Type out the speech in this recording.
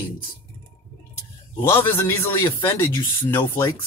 Love isn't easily offended, you snowflakes.